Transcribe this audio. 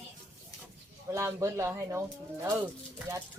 เวลามันเบิดแล้วให้น้องกินเด้อประหยัด